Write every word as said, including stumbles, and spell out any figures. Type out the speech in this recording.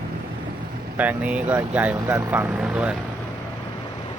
แปลงนี้ก็ใหญ่เหมือนกันฝั่งนู้นด้วย